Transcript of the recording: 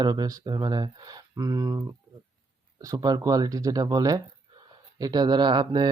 বেশ মানে super quality যেটা বলে, এটা দ্বারা আপনি।